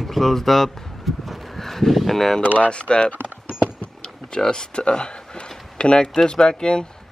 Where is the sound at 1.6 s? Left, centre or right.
Centre.